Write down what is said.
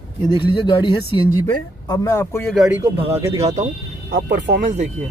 ये देख लीजिए गाड़ी है CNG पे। अब मैं आपको ये गाड़ी को भगा के दिखाता हूँ, आप परफॉर्मेंस देखिए।